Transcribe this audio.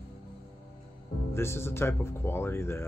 This is a type of quality that